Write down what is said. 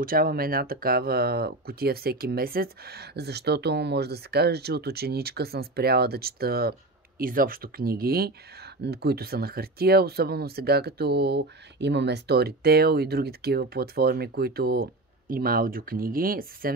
Получавам една такава кутия всеки месец, защото може да се каже, че от ученичка съм спряла да чета изобщо книги, които са на хартия, особено сега като имаме Storytel и други такива платформи, които има аудиокниги. Съвсем